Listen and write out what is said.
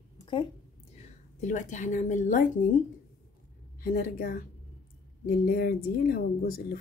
Okay، دلوقتي هنعمل lightening. هنرجع لل layer دي اللي هو الجزء اللي.